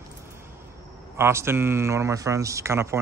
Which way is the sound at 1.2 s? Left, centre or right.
Centre.